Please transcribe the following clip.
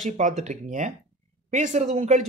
பார்த்துட்டு இருக்கீங்க. பேசுறது உங்கள்.